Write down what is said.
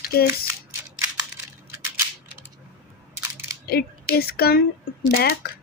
Case. It is come back.